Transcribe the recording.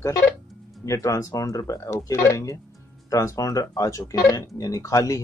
कर ये ट्रांसपोंडर पर ओके करेंगे। ट्रांसपोंडर आ चुके हैं, यानी खाली।